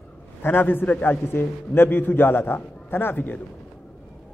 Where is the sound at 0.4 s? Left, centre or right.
Left.